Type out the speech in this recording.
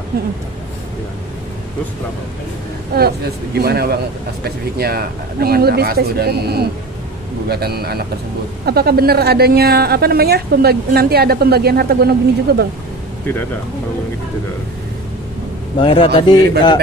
Ya. Terus kenapa? Maksudnya gimana Bang spesifiknya dengan Lebih hak asuh dan gugatan anak tersebut? Apakah benar adanya apa namanya nanti ada pembagian harta gono gini juga Bang? Tidak ada, kalau gitu tidak ada. Bang Indra tadi.